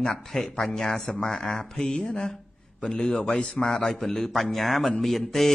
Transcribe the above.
នត្ថិបញ្ញាសមាអាភាណា ពន្លឺអ្វីស្មើដោយពន្លឺបញ្ញាមិនមានទេ។